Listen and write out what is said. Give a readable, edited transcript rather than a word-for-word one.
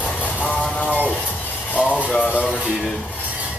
Oh no. Oh god, overheated.